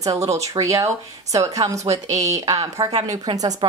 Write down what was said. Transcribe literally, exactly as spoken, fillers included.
It's a little trio. So it comes with a um, Park Avenue Princess